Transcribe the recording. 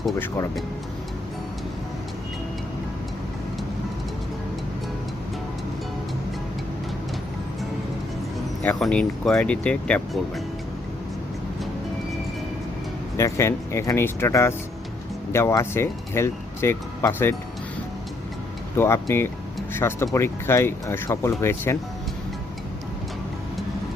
প্রবেশ করাবে। এখন ইনকোয়ারিতে ট্যাপ করবেন। দেখেন, এখানে স্ট্যাটাস দেওয়া আছে, health check passed. তো আপনি স্বাস্থ্য পরীক্ষায় সফল হয়েছেন।